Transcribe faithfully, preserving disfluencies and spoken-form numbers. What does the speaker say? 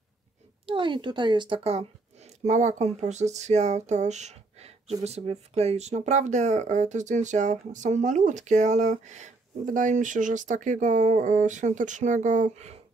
No i tutaj jest taka mała kompozycja też, żeby sobie wkleić. Naprawdę te zdjęcia są malutkie, ale wydaje mi się, że z takiego świątecznego